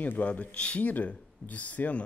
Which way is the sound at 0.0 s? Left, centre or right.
Left.